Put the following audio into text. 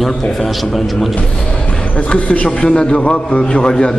Pour faire un championnat du monde. Est-ce que ce championnat d'Europe qui aura lieu à